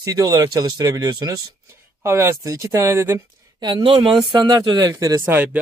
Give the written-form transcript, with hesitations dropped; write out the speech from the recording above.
CD olarak çalıştırabiliyorsunuz. Hava yastığı 2 tane dedim. Yani normal standart özelliklere sahip bir